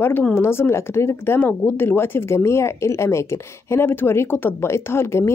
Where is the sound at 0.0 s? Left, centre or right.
Left.